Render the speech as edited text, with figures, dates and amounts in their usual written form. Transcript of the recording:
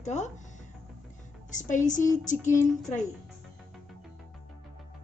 The spicy chicken fry.